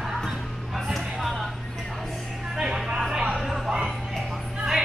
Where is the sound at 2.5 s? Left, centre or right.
Centre.